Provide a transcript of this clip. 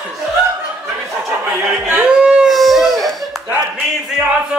Let me switch off my hearing aid. That means the answer.